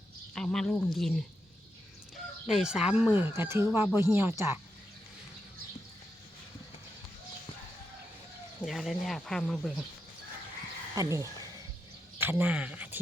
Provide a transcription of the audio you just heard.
เอามาลงดิน ได้3 มื้อก็ถือว่าบ่เหี่ยวจ้ะ เดี๋ยวแล้วเนี่ยพามาเบิ่ง อันนี้ คะน้า